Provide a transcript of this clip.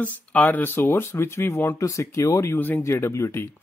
Our resource which we want to secure using JWT.